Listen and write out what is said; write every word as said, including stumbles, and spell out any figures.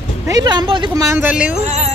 Naitwa ambao kumanza liu.